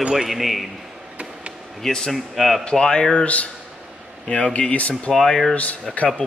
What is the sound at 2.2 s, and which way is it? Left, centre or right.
Speech, centre.